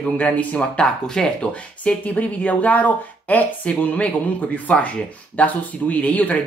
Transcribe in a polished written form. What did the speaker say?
Un grandissimo attacco. Certo, se ti privi di Lautaro è secondo me comunque più facile da sostituire. Io tra i